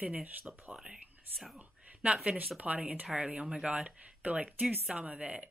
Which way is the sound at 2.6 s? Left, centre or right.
Right.